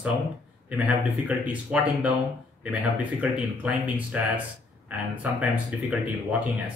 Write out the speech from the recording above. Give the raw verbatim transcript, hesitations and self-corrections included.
Sound. They may have difficulty squatting down, they may have difficulty in climbing stairs, and sometimes difficulty in walking as